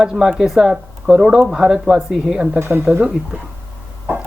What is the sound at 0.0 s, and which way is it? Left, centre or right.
Speech, centre.